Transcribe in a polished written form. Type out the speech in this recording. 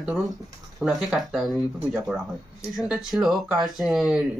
দরুন ওনাকে কাত্যায়নী রূপে পূজা করা হয়। স্টেশনটা ছিল।